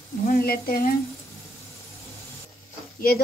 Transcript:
भून लेते हैं। ये।